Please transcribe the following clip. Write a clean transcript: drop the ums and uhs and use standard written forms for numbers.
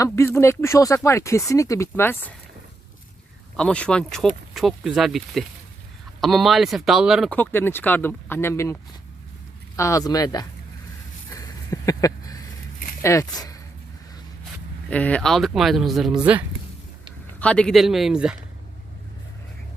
Biz bunu ekmiş olsak var ya kesinlikle bitmez. Ama şu an çok çok güzel bitti. Ama maalesef dallarını koklarını çıkardım. Annem benim ağzıma eder. Evet. Aldık maydanozlarımızı. Hadi gidelim evimize.